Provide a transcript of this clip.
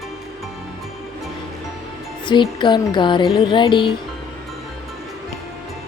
Sweet corn గారెలు ready.